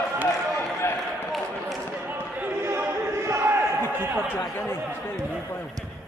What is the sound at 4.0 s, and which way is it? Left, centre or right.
Chatter, right.